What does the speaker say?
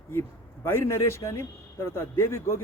ఈ బైరి నరేష్ కానీ, తర్వాత దేవి గోగి.